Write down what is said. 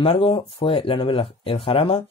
Embargo, fue la novela El Jarama.